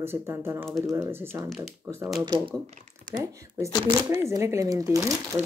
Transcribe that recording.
2,79 euro, 2,60 euro, costavano poco. Ok? Queste qui le ho prese, le clementine.